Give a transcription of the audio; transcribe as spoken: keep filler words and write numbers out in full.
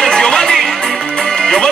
Giovanni. Giovanni.